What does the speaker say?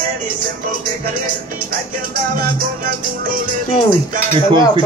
Ik hoop.